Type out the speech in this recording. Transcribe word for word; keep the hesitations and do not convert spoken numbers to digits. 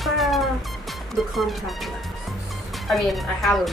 The contact lens. I mean, I have a